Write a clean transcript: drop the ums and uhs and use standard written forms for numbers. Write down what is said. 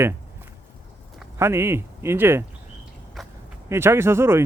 하니 이제 자기 스스로.